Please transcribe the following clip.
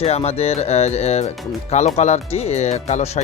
আমাদের কালো কালারটি, কালো।